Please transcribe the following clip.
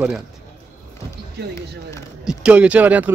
Variant. 2 oygacha variant. 2 oygacha variant.